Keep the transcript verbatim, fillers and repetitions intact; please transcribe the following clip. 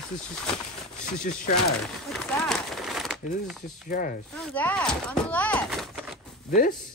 This is just, this is just trash. What's that? This is just trash. No, that on the left. This?